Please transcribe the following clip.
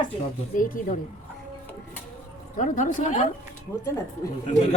এই কি ধরে, ধরো ধরো শোনা ধরো। হচ্ছে না।